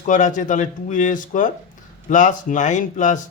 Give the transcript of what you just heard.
Square আছে, তাহলে two a square plus nine plus।